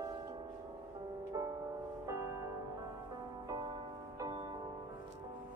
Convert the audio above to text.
(no speech)